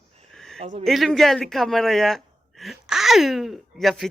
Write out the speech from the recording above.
Elim geldi kameraya. Ay, ya.